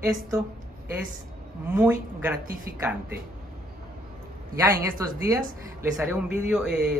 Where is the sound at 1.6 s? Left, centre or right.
Centre.